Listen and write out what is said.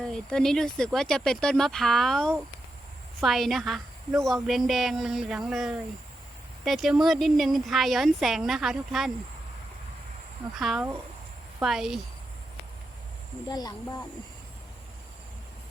ต้นนี้รู้สึกว่าจะเป็นต้นมะพร้าว ไฟนะคะ ลูกออกแดงๆเหลืองๆเลย แต่จะมืดนิดนึงทายย้อนแสงนะคะ ทุกท่าน มะพร้าวไฟ อยู่ด้านหลังบ้าน